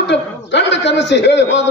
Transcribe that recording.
ಕಂಡ ಕನಸು ಹೇಳಿ ಹೋದ.